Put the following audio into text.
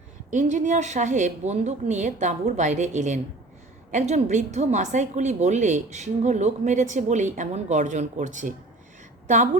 Engineer সাহেব বন্দুক নিয়ে তাঁবুর বাইরে এলেন। একজন বৃদ্ধ মাসাই কুলি বললে, সিংহ লোক মেরেছে বলেই এমন গর্জন করছে। তাঁবুর।